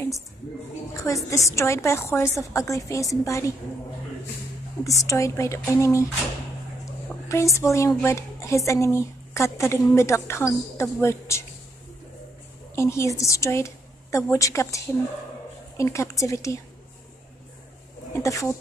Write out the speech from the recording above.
Who is destroyed by a horse of ugly face and body, destroyed by the enemy. Prince William wed his enemy, Catherine Middleton, the witch, and he is destroyed. The witch kept him in captivity. In the full